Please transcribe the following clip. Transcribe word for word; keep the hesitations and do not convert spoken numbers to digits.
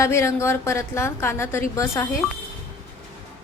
गुलाबी रंगावर परतला कांदा तरी बस आहे.